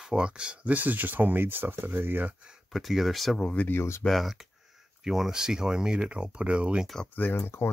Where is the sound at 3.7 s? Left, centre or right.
Left.